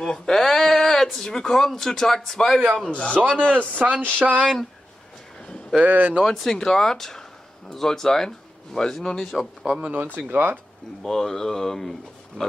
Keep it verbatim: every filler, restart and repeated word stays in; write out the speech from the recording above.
Hey, herzlich willkommen zu Tag zwei. Wir haben Sonne, Sunshine, äh, neunzehn Grad soll es sein. Weiß ich noch nicht, ob haben wir neunzehn Grad? Boah, ähm,